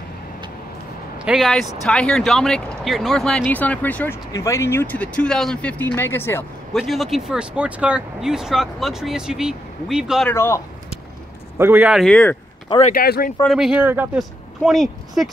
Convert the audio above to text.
Hey guys, Ty here and Dominic here at Northland Nissan in Prince George, inviting you to the 2015 Mega Sale. Whether you're looking for a sports car, used truck, luxury SUV, we've got it all. Look what we got here. All right guys, right in front of me here, I got this 2016